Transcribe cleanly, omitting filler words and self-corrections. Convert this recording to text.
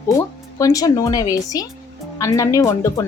కొంచెం నూనె వేసి అన్నంని వండుకున్నాను.